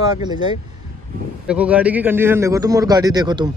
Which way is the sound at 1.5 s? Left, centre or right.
Centre.